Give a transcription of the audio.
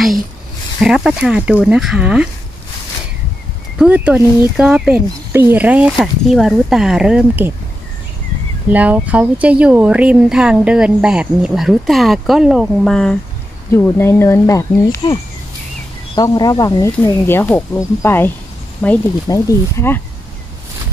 รับประทานดูนะคะ พืชตัวนี้ก็เป็นปีแรกค่ะที่วรุตาเริ่มเก็บ แล้วเขาจะอยู่ริมทางเดินแบบนี้วรุตาก็ลงมาอยู่ในเนินแบบนี้ค่ะ ต้องระวังนิดนึงเดี๋ยวหกล้มไปไม่ดีไม่ดีค่ะ